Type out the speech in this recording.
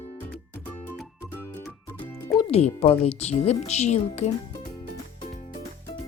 Куди полетіли бджілки?